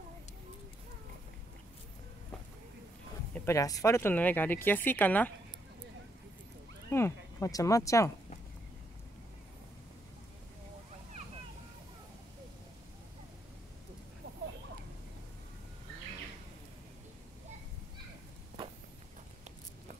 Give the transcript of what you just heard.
やっぱりアスファルトの上が歩きやすいかな。うん、まーちゃんまーちゃん。